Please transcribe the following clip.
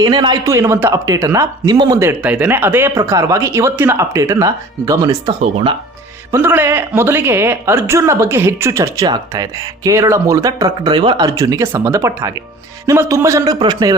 ಏನೇನಾಯಿತು ಎನ್ನುವಂಥ ಅಪ್ಡೇಟ್ ಅನ್ನ ನಿಮ್ಮ ಮುಂದೆ ಇಡ್ತಾ ಇದ್ದೇನೆ. ಅದೇ ಪ್ರಕಾರವಾಗಿ ಇವತ್ತಿನ ಅಪ್ಡೇಟ್ ಅನ್ನ ಗಮನಿಸ್ತಾ ಹೋಗೋಣ. ಬಂಧುಗಳೇ, ಮೊದಲಿಗೆ ಅರ್ಜುನ್ನ ಬಗ್ಗೆ ಹೆಚ್ಚು ಚರ್ಚೆ ಆಗ್ತಾ ಇದೆ. ಕೇರಳ ಮೂಲದ ಟ್ರಕ್ ಡ್ರೈವರ್ ಅರ್ಜುನ್ಗೆ ಸಂಬಂಧಪಟ್ಟ ಹಾಗೆ ನಿಮ್ಮಲ್ಲಿ ತುಂಬಾ ಜನರಿಗೆ ಪ್ರಶ್ನೆ.